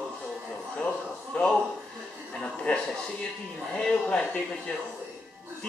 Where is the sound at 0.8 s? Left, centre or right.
Centre.